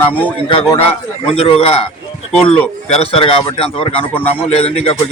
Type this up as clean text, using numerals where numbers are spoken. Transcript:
ఇంకా కూడా ముందుగా స్కూళ్ళు తెరుస్తారు కాబట్టి అంతవరకు అనుకున్నాము. లేదంటే ఇంకా కొద్ది.